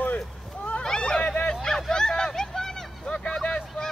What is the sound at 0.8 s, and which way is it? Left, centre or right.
Speech, left.